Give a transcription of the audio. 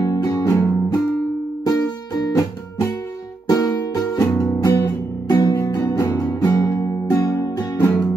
(no speech)